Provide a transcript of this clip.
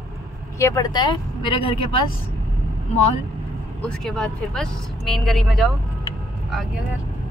ये पड़ता है मेरे घर के पास मॉल, उसके बाद फिर बस मेन गली में जाओ, आ गया घर।